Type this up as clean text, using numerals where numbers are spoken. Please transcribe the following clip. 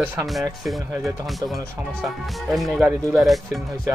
সামনে অ্যাক্সিডেন্ট হয়ে যায় তখন তো কোনো সমস্যা। এমনি গাড়ি দুইবার অ্যাক্সিডেন্ট হয়েছে।